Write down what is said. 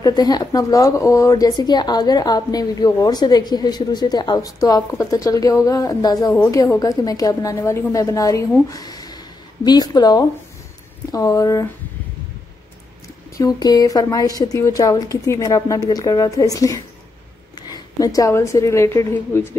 करते हैं अपना व्लॉग। और जैसे कि अगर आपने वीडियो गौर से देखी है शुरू से तो आपको पता चल गया होगा, अंदाज़ा हो गया होगा कि मैं क्या बनाने वाली हूँ। मैं बना रही हूँ बीफ पुलाव, और क्योंकि फरमाइश जो थी वो चावल की थी, मेरा अपना भी दिल कर रहा था, इसलिए मैं चावल से रिलेटेड ही पूछ रही।